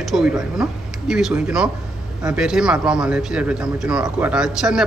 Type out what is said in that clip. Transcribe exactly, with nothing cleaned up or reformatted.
ထိုးပြီးသွားပြီပေါ့နော်ပြီးပြီဆိုရင်ကျွန်တော်ဘယ်ထဲမှာသွားမှာလဲဖြစ်တဲ့အတွက်ကြောင့်မို့ကျွန်တော်အခုကဒါ chat နဲ့။